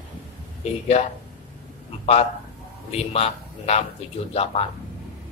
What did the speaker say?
3, 4, 5, 6, 7, 8.